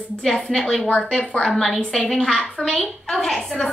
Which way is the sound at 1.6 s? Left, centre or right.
Centre.